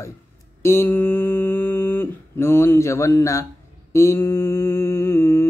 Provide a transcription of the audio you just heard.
In নুন জবর না, ইন।